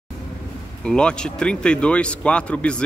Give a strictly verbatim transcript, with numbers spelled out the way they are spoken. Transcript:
Lote trinta e dois, quatro bezerros.